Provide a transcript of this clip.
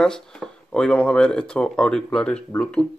Hoy vamos a ver estos auriculares Bluetooth.